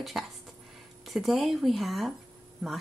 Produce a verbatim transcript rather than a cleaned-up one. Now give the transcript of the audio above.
Chest. Today we have